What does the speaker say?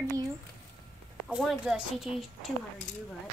I wanted the CT200U, but.